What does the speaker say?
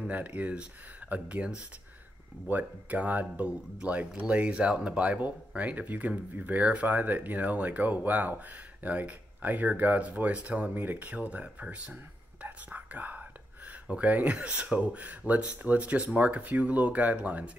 That is against what God like lays out in the Bible, right? If you can verify that, you know, like, oh wow, like I hear God's voice telling me to kill that person. That's not God. Okay? So let's just mark a few little guidelines.